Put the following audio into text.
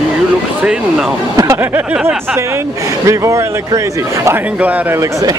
You look sane now. I look sane? Before I look crazy. I am glad I look sane.